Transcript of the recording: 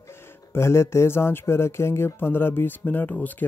पहले तेज़ आंच पे रखेंगे 15-20 मिनट, उसके